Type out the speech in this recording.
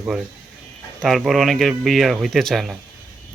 করে। তারপর অনেকের বিয়ে হইতে চায় না।